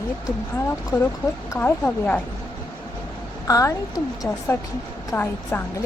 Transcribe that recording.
तुम्हाला खरोखर काय हवे आहे आणि तुमच्यासाठी काय चांगले.